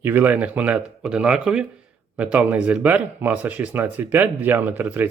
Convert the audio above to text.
Ювілейних монет одинакові. Метал нейзильбер, маса 16,5, діаметр.